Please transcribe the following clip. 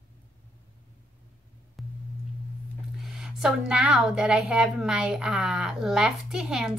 So now that I have my left hand